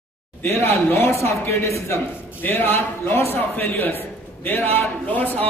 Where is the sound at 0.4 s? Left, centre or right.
Left.